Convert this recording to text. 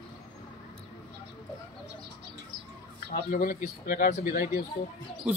आप लोगों ने किस प्रकार से विदाई दी उसको?